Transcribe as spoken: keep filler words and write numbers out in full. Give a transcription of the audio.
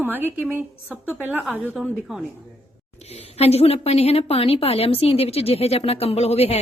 دھوواں گے کیویں، سب توں پہلاں آجو تہانوں دکھاؤنے آ۔ ہاں جی، ہن آپاں نے ہے نا پانی پا لیا مشین دے وچ، جیہے جیہا اپنا کمبل ہووے۔